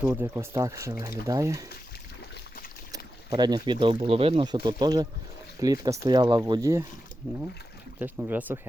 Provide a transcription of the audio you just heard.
Тут якось так ще виглядає. В передніх відео було видно, що тут теж клітка стояла в воді. Ну, фактично вже сухе.